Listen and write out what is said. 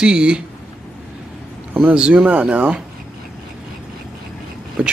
See, I'm going to zoom out now, but